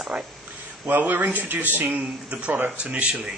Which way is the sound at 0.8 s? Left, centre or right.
Right.